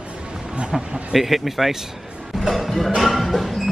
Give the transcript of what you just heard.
It hit me face.